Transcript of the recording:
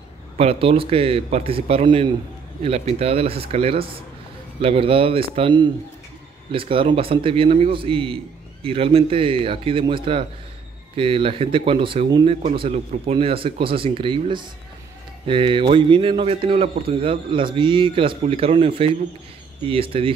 Para todos los que participaron en la pintada de las escaleras, la verdad les quedaron bastante bien, amigos, y realmente aquí demuestra que la gente cuando se une, cuando se lo propone, hace cosas increíbles. Hoy vine, no había tenido la oportunidad, las vi que las publicaron en Facebook y dije,